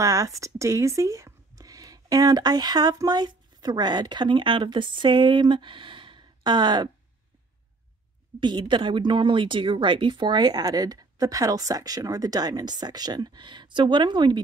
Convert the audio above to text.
Last daisy, and I have my thread coming out of the same bead that I would normally do right before I added the petal section or the diamond section. So what I'm going to be